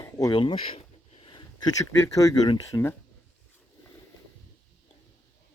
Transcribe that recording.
Oyulmuş. Küçük bir köy görüntüsünde.